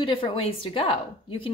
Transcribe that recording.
Two different ways to go. You can